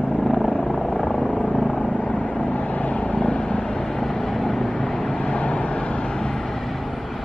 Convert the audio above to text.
(no speech)